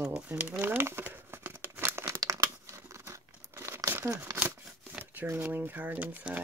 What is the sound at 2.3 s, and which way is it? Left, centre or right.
Tearing, right.